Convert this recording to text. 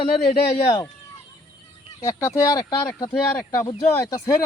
রেডে আইয়াও, একটা থই আর একটা, আর একটা থই আর একটা, বুঝছো? এটা ছেড়ে।